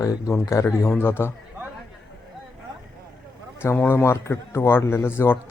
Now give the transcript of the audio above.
एक दोन कॅरेट घेऊन जाता, त्यामुळे मार्केट वाढलेलंच वाटतं.